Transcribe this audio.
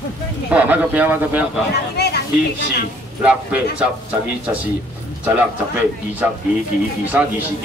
好，莫阁拼，莫阁拼，2、4、6、8、10、12、14、16、18、20、22、23、24。